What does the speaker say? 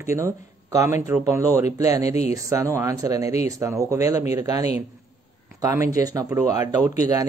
Comment రూపంలో reply అనేది ఇస్తాను, ఆన్సర్ అనేది ఇస్తాను. ఒకవేళ మీరు కానీ కామెంట్ చేసినప్పుడు ఆ డౌట్కి కానీ.